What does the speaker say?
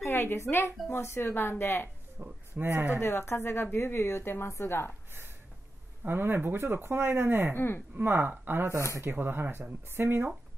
早いですね。もう終盤で。そうですね。外では風がビュービュー言うてますが。あのね、僕ちょっとこの間ね、まあ、あなたが先ほど話したセミの